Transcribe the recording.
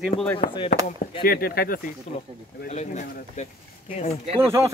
সিম বুঝাইতেছে, এরকম সিগারেট খাইতেছি, তুলো। কোনো সমস্যা।